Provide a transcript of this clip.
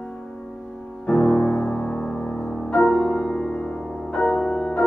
(no speech)